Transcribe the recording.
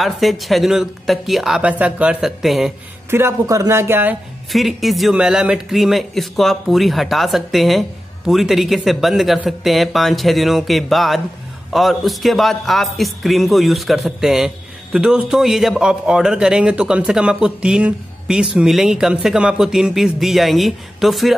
4 से 6 दिनों तक की आप ऐसा कर सकते हैं। फिर आपको करना क्या है, फिर इस जो मेलामेट क्रीम है इसको आप पूरी हटा सकते हैं, पूरी तरीके से बंद कर सकते हैं 5-6 दिनों के बाद, और उसके बाद आप इस क्रीम को यूज़ कर सकते हैं। तो दोस्तों ये जब आप ऑर्डर करेंगे तो कम से कम आपको 3 पीस मिलेंगी, कम से कम आपको 3 पीस दी जाएंगी। तो फिर